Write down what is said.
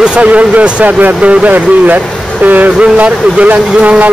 Rus'a yol gösterdiler doğuda Ermeniler. Rumlar gelen Yunanlar.